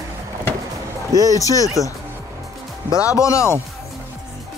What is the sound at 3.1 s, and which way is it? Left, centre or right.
Speech, left.